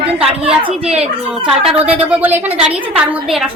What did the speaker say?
দাঁড়িয়ে আছি যে চালটা রোদে দেবো বলে এখানে দাঁড়িয়েছি, তার মধ্যে এরা।